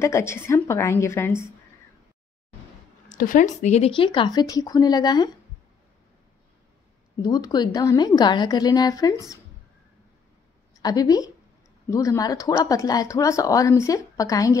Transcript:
तक अच्छे से हम पकाएंगे फ्रेंड्स। तो फ्रेंड्स ये देखिए काफ़ी ठीक होने लगा है। दूध को एकदम हमें गाढ़ा कर लेना है फ्रेंड्स। अभी भी दूध हमारा थोड़ा पतला है, थोड़ा सा और हम इसे पकाएंगे।